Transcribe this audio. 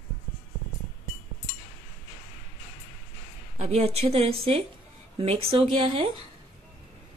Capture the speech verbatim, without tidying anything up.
अब ये अच्छे तरह से मिक्स हो गया है।